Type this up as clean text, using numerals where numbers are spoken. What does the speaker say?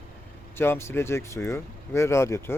Cam silecek suyu ve radyatör.